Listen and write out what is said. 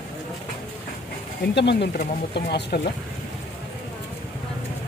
ఎంతమంది ఉంటారమ్మా మొత్తం హాస్టల్లో?